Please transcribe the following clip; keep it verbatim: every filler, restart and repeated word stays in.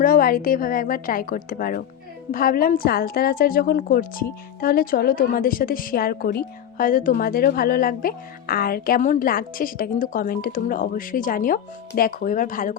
তোমরাও বাড়িতে এভাবে একবার ট্রাই করতে পারো। ভাবলাম চালতার আচার যখন করছি তাহলে চলো তোমাদের সাথে শেয়ার করি, হয়তো তোমাদেরও ভালো লাগবে। আর কেমন লাগছে সেটা কিন্তু কমেন্টে তোমরা অবশ্যই জানিও। দেখো এবার ভালো।